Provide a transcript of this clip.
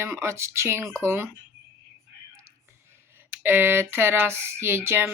Odcinku. Teraz jedziemy.